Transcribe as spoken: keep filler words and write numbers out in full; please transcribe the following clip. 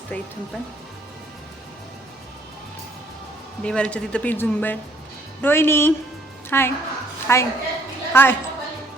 तर इथून पण देवाच्या तिथं पण झुंबर. रोहिणी, हाय हाय हाय.